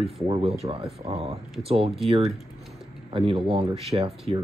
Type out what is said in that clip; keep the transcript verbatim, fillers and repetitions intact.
Four-wheel drive. Uh, it's all geared. I need a longer shaft here.